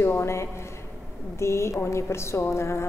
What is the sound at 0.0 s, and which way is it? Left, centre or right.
Speech, left.